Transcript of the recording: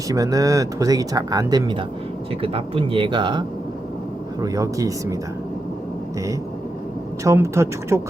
보시면은 도색이 잘 안됩니다. 제 그 나쁜 예가 바로 여기 있습니다. 네. 처음부터 촉촉.